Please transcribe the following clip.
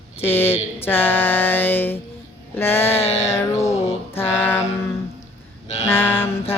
จิตใจ และรูปธรรม นามธร